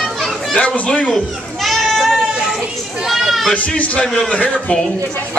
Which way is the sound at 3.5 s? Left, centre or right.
Left.